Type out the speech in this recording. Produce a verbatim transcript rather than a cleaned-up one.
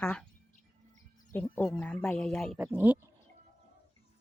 เป็นโอ่งน้ำใบใหญ่ๆแบบนี้